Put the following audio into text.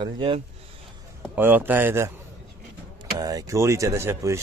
Qilgan. Oyoq tagida ko'richa tashlab qo'yish.